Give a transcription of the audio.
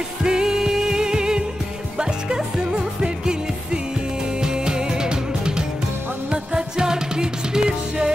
Başkasının sevgilisiyim. Anlatacak hiçbir şey.